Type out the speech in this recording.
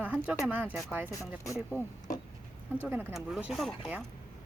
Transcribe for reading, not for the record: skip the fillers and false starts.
한쪽에만 제가 과일 세정제 뿌리고 한쪽에는 그냥 물로 씻어볼게요.